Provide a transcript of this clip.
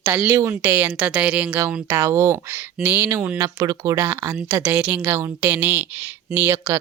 తల్లి ఉంటే ఎంత ధైర్యంగా ఉంటావో నేను ఉన్నప్పుడు కూడా అంత ధైర్యంగా ఉంటేనే నీ యొక్క